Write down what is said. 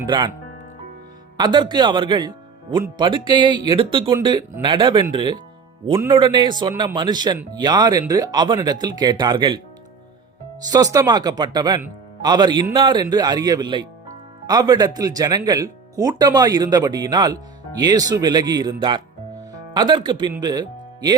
என்றான். அதற்கு அவர்கள், உன் படுக்கையை எடுத்துக்கொண்டு நடவென்று உன்னுடனே சொன்ன மனுஷன் யார் என்று அவனிடத்தில் கேட்டார்கள். சொஸ்தமாக்கப்பட்டவன் அவர் இன்னார் என்று அறியவில்லை. அவ்விடத்தில் ஜனங்கள் கூட்டமாயிருந்தபடியினால் இயேசு விலகி இருந்தார். அதற்கு பின்பு.